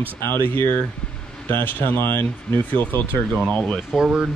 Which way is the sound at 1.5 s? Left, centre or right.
Left.